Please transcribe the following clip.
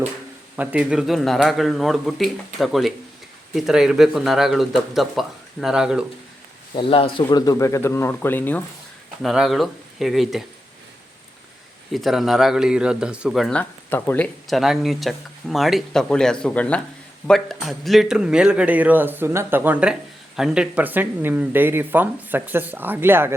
ಮತ್ತು ಇದ್ರದ್ದು ನರಗಳು ನೋಡ್ಬಿಟ್ಟು ತಗೊಳ್ಳಿ. ಈ ಥರ ಇರಬೇಕು ನರಗಳು, ದಪ್ಪ ದಪ್ಪ ನರಗಳು. ಎಲ್ಲ ಹಸುಗಳದ್ದು ಬೇಕಾದ್ರೂ ನೋಡ್ಕೊಳ್ಳಿ ನೀವು, ನರಗಳು ಹೇಗೈತೆ. ಈ ಥರ ನರಗಳು ಇರೋದು ಹಸುಗಳನ್ನ ತಗೊಳ್ಳಿ. ಚೆನ್ನಾಗಿ ನೀವು ಚೆಕ್ ಮಾಡಿ ತಗೊಳ್ಳಿ ಹಸುಗಳನ್ನ. ಬಟ್ 10 ಲೀಟ್ರ್ ಮೇಲ್ಗಡೆ ಇರೋ ಹಸುನ ತಗೊಂಡ್ರೆ 100% ನಿಮ್ಮ dairy farm success ಆಗಲೇ ಆಗುತ್ತೆ.